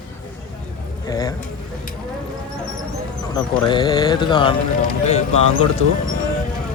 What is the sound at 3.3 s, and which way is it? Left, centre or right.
Speech, centre.